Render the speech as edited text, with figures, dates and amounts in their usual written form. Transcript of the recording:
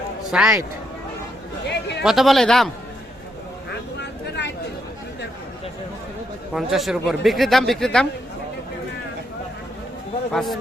60। কত বলে দাম? 50-এর উপর। বিক্রির দাম, বিক্রির দাম?